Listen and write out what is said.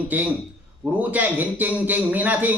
ริง ๆ รู้แจ้งเห็นจริง ๆ มีหน้าที่